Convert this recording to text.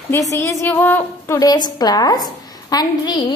This is your today's class and read.